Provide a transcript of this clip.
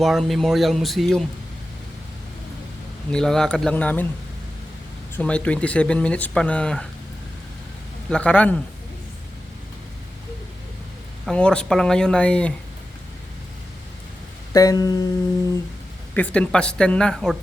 War Memorial Museum. Nilalakad lang namin. So may 27 minutes pa na lakaran. Ang oras pala ngayon ay 10, 15 past 10 na or.